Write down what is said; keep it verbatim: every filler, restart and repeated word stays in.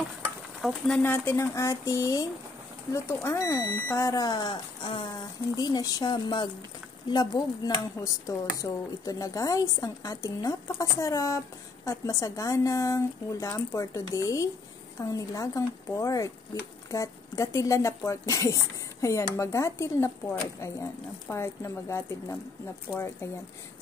Off na natin ang ating lutuan para uh, hindi na siya maglabog ng husto. So, ito na guys, ang ating napakasarap at masaganang ulam for today. Ang nilagang pork. Gat, gatilan na pork guys. Ayan, magatil na pork. Ayan, ang part na magatil na, na pork. Ayan.